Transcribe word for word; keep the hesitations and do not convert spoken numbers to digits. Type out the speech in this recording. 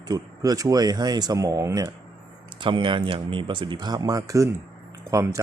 จุดเพื่อช่วยให้สมองเนี่ย ทำงานอย่างมีประสิทธิภาพมากขึ้น ความจ